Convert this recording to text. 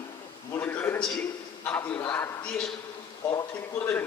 মনে করেন যে আপনি রাগ দিয়ে পথ ঠিক করলেন।